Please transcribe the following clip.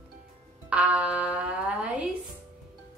Eyes.